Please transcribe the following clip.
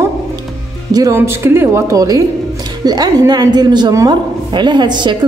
ديروهم بشكل اللي هو طولي. الآن هنا عندي المجمر على هذا الشكل.